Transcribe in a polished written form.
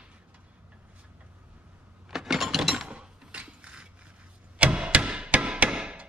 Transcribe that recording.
(no speech)